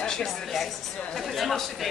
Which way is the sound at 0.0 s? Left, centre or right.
Centre.